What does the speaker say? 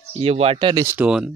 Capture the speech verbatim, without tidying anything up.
ये water stone.